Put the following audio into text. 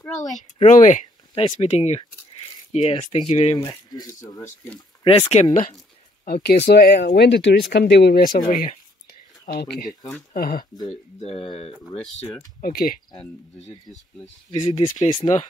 Rowe. Rowe. Nice meeting you. Yes, thank you very much. This is a rest camp. Rest camp, no? Okay, so when the tourists come, they will rest over here. Okay. When they come, they rest here. Okay. And visit this place. Visit this place, no?